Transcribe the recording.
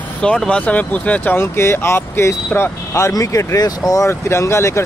Short भाषा में पूछना चाहूँ कि आपके इस तरह आर्मी के ड्रेस और तिरंगा लेकर।